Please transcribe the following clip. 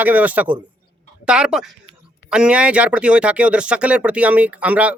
আগে ব্যবস্থা করব। তারপর অন্যায় যার প্রতি হয়ে থাকে ওদের সকলের প্রতি আমরা।